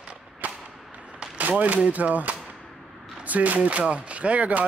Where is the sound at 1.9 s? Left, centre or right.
Right.